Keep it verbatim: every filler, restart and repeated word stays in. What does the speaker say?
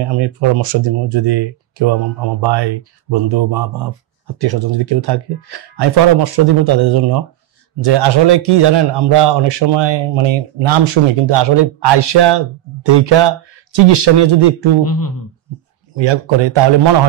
আমি পরামর্শ দিব, যদি কেউ আমার আমার ভাই, বন্ধু, মা বাপ, আত্মীয় স্বজন যদি কেউ থাকে, আমি পরামর্শ দিব তাদের জন্য যে আসলে কি জানেন, আমরা অনেক সময় মানে নাম শুনি, কিন্তু আসলে আইসা দেখা চিকিৎসা নিয়ে যদি একটু ইয়া করে তাহলে মনে হয়।